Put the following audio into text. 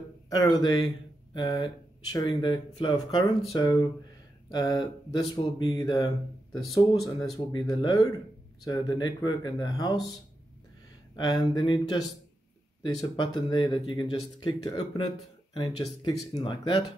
Arrow there showing the flow of current. So this will be the source and this will be the load. So the network and the house. And then there's a button there that you can just click to open it, and it just clicks in like that.